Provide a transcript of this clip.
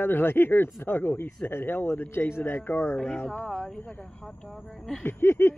Rather lay here and snuggle, he said. Hell with it chasing that car around. He's hot. He's like a hot dog right now.